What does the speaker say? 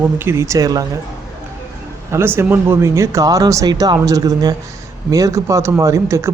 பூமிக்கு ரீச் ஆயிடலாங்க. நல்ல செம்மண் பூமிங்க. கார்னர் சைட்டாக அமைஞ்சிருக்குதுங்க. மேற்கு பார்த்த மாதிரியும் தெற்கு.